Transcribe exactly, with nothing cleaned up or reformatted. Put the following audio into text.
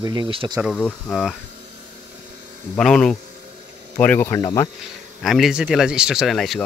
Building स्ट्रक्चरहरू बनाउनु परेको खण्डमा हामीले चाहिँ त्यसलाई चाहिँ स्ट्रक्चर एनालाइसिस।